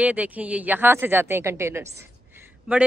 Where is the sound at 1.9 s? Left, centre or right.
Centre.